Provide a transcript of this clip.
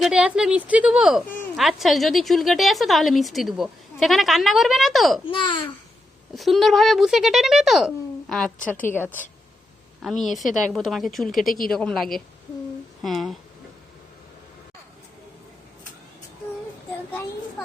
কেটে আসলে মিষ্টি দেবো। আচ্ছা, যদি চুল কেটে আসো তাহলে মিষ্টি দেবো। সেখানে কান্না করবে না তো? না। সুন্দরভাবে বুসে কেটে নেবে তো? আচ্ছা ঠিক আছে, আমি এসে দেখবো তোমাকে চুল কেটে কীরকম লাগে। হ্যাঁ।